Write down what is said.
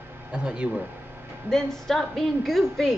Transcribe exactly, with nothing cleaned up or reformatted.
I thought you were. Then stop being goofy.